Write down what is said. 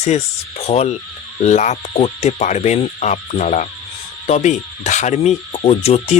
বিশেষ ফল লাভ করতে পারবেন আপনারা। তবে ধার্মিক ও জ্যোতিষ।